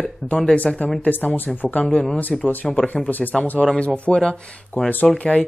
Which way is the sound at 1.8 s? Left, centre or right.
Centre.